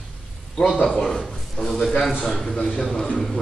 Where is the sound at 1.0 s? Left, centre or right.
Centre.